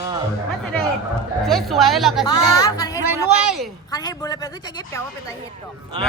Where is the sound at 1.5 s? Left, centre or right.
Centre.